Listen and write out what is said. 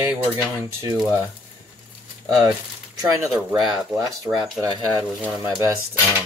Today we're going to try another wrap. Last wrap that I had was one of my best.